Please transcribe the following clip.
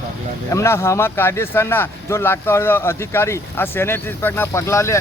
એમના હામાં કાયદેસરના જો લાગતા હોય તો અધિકારી આ સેનેટરી ઇન્સ્પેક્ટરના પગલાં લે.